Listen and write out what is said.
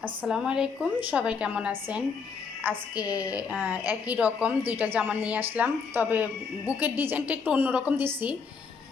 আসসালামু আলাইকুম, সবাই কেমন আছেন? আজকে একই রকম দুইটা জামা নিয়ে আসলাম, তবে বুকের ডিজাইনটা একটু অন্যরকম দিছি।